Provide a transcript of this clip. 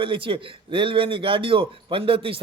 આવેલી છે. રેલવેની ગાડીઓ 15થી